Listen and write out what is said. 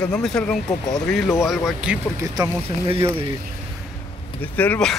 Que no me salga un cocodrilo o algo aquí porque estamos en medio de selva.